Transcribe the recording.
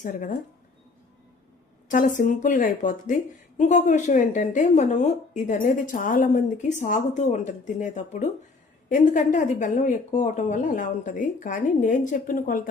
సరే కదా, చాలా సింపుల్గా అయిపోతుంది. ఇంకొక విషయం ఏంటంటే మనము ఇది అనేది చాలామందికి సాగుతూ ఉంటుంది తినేటప్పుడు, ఎందుకంటే అది బెల్లం ఎక్కువ అవటం వల్ల అలా ఉంటుంది. కానీ నేను చెప్పిన కొలత.